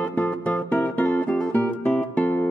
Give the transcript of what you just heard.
(no speech)